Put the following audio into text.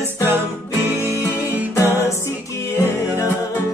Estampita siquiera.